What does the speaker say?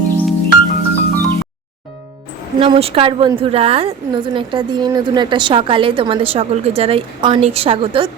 নমস্কার বন্ধুরা, নতুন একটা দিনে নতুন একটা সকালে তোমাদের সকলকে জানাই অনেক স্বাগত।